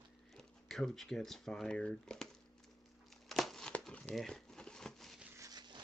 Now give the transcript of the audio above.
Coach gets fired. Yeah.